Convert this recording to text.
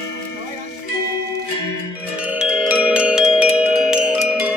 (no speech)